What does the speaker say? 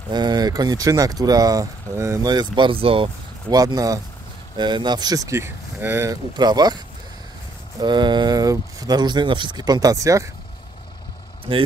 Koniczyna, która no, jest bardzo ładna na wszystkich uprawach, na wszystkich plantacjach.